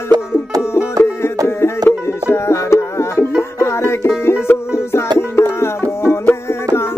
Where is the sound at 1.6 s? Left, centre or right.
Left.